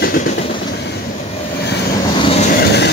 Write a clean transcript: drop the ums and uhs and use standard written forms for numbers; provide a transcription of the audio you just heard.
(no speech)